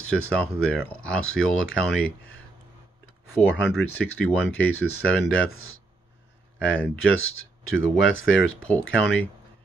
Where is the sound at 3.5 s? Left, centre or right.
Centre.